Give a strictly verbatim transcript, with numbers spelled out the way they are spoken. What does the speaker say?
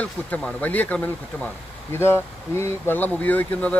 കുറ്റമാണ്, വലിയ ക്രിമിനൽ കുറ്റമാണ് ഇത്. ഈ വെള്ളം ഉപയോഗിക്കുന്നത്.